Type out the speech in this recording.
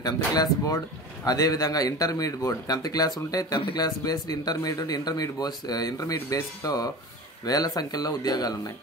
10th class board, అదేవిధంగా intermediate board, 10th class ఉంటే 10th class based, intermediate ఉంటే intermediate బేస్డ్తో వేల సంఖ్యలో ఉద్యోగాలు ఉన్నాయి.